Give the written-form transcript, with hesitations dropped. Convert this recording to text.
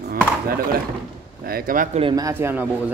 Đó, giá đỡ đây. Đấy, các bác cứ lên mã cho em là bộ.